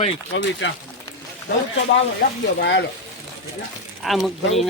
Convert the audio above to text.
કવિતા. 1452 લખજો ભાઈ, હાલો. આ મગફળી.